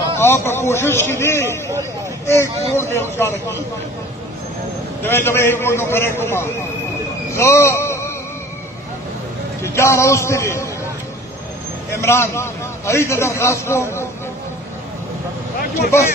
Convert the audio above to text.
او په کوشش کې دی 1 کروڑ بے روزګار کی۔ دوی 1 کروڑ نوکرۍ کومه۔ زه چې چا راوستي دي عمران، هغې ته درخواست کوم چې بس۔